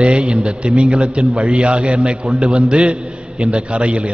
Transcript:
இந்த திமிங்கலத்தின் வழியாக என்னை கொண்டு வந்து இந்த கரையில்.